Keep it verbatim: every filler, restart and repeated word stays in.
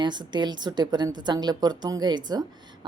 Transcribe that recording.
असं तेल सुटेपर्यंत चांगलं परतून घ्यायचं.